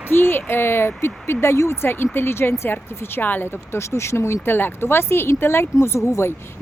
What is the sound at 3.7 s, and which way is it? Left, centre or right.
Speech, left.